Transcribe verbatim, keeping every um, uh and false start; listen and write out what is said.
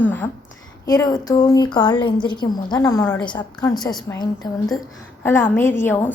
நம்ம இரவு தூங்கி காலைல எழுந்திரிக்கும் போது தான் நம்மளுடைய சப்கான்ஷியஸ் மைண்டை வந்து நல்லா அமைதியாகவும்.